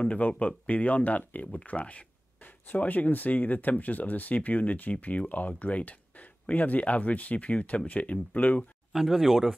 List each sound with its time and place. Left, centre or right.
0.0 s speech: left
8.9 s a man's voice: centre